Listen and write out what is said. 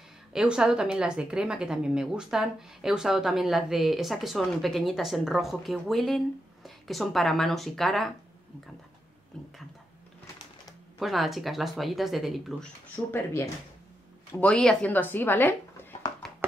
He usado también las de crema, que también me gustan. He usado también las de esas que son pequeñitas en rojo, que huelen, que son para manos y cara. Me encantan, me encantan. Pues nada, chicas, las toallitas de Deliplus. Súper bien. Voy haciendo así, ¿vale?